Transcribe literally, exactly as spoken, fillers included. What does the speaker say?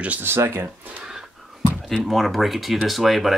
Just a second. I didn't want to break it to you this way, but I